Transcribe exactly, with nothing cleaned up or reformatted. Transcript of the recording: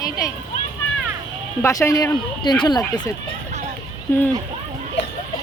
এটাই। বাসায় নিয়ে এখন টেনশন লাগতেছে। হুম।